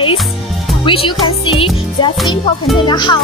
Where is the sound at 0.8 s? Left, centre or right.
Centre.